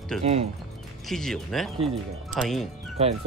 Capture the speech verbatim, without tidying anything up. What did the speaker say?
うん。生地をね。生地が。カイン。カイン。